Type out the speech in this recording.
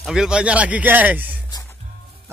Ambil poinnya lagi guys.